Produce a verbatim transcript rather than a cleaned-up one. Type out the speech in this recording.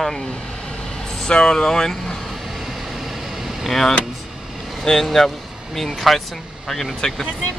On Sarah Lowen, and and now me and Kyson are gonna take the His name.